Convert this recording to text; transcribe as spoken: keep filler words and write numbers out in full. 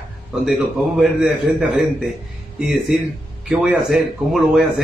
donde lo podemos ver de frente a frente y decir qué voy a hacer, cómo lo voy a hacer.